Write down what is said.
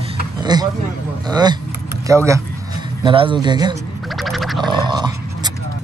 क्या हो गया, नाराज हो गया क्या?